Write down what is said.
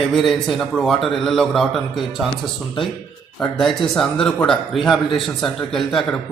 Heavy rains అయినప్పుడు water ఇళ్లలోకి రావడానికి ఛాన్సెస్ ఉంటాయి. కాబట్టి దయచేసి అందరూ కూడా రీహాబిలిటేషన్ సెంటర్కి వెళ్తే అక్కడ.